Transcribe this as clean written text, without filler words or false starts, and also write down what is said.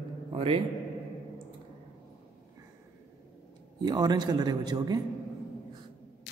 और ये orange colour है बच्चों, ओके।